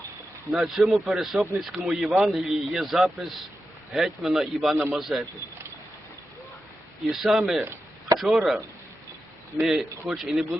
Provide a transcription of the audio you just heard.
На цьому Пересопницькому Євангелії є запис гетьмана Івана Мазепи. І саме вчора ми, хоч і не були.